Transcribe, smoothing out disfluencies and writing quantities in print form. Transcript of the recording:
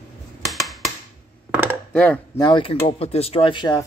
There, now we can go put this drive shaft.